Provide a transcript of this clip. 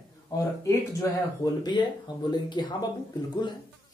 और एक जो है होल भी है। हम बोलेंगे कि हाँ बाबू बिल्कुल है।